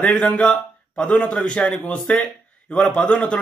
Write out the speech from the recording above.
అదేవిధంగా పదోన్నతుల విషయానికి వస్తే ఇవాళ పదోన్నతులు.